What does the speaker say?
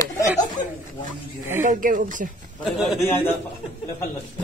Uncle, ke upse.